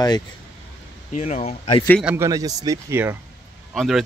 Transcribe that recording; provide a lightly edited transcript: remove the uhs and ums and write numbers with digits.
Like, you know, I think I'm gonna just sleep here under